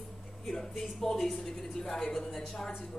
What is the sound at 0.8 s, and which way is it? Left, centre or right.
A woman's voice, centre.